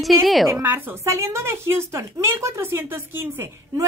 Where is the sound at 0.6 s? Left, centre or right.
Right.